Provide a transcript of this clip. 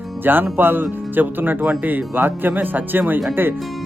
John Paul చెబుతున్నటువంటి వాక్యమే సత్యమై, అంటే